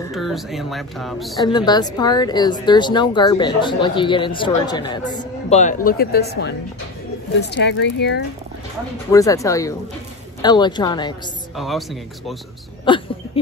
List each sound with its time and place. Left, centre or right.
0.1 s speech: centre
1.4 s a woman's voice: centre; by 8.2 s left
9.1 s a woman's voice: centre
11.5 s speech: centre
12.8 s a sound: centre